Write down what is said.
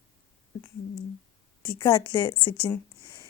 Dikkatle seçin.